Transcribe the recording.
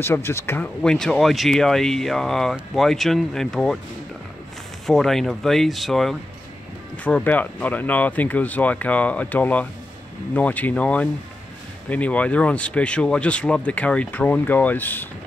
So I've just went to IGA Wagin and bought 14 of these. So for about, I don't know, I think it was like $1.99. But anyway, they're on special. I just love the curried prawn, guys.